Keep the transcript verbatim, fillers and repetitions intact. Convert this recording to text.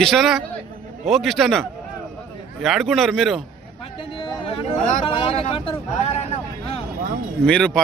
కిష్టానా, ఓ కిష్టానా, ఆడుకున్నారు మీరు? మీరు.